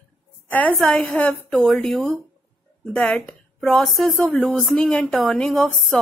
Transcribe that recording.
As I have told you that process of loosening and turning of